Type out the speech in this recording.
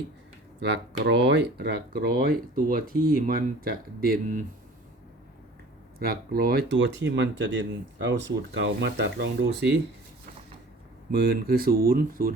หลักร้อยหลักร้อยตัวที่มันจะเด่น หลักร้อยตัวที่มันจะเด่น เอาสูตรเก่ามาตัดลองดูสิหมื่นคือ0 0